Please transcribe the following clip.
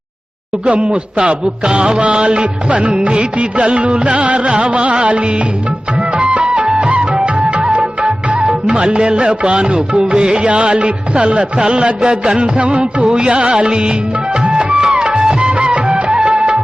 ముస్తాబు కావాలి, పన్నీటి జల్లులా రావాలి. మల్లెల పానుపు వేయాలి, చల్ల చల్లగా గంధం పూయాలి.